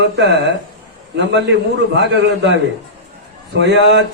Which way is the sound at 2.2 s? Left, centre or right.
Right.